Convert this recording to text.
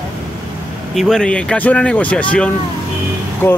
Y bueno, y en caso de una negociación con